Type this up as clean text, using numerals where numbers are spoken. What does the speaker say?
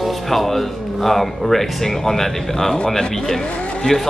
Horsepower racing on that weekend. The